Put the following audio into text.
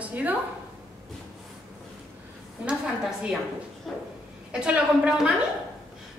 Ha sido una fantasía. ¿Esto lo ha comprado mami?